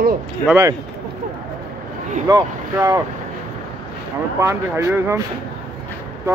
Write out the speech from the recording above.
By by. ल हामी पान चाहिँ खाइरहेछौँ।